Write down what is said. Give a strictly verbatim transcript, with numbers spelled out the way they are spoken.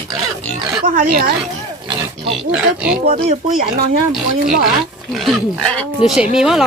Có hai đi hả? Cú cái cú qua bây giờ bôi dạy nó ha, bao nhiêu lo hả? Được sẽ mi mà.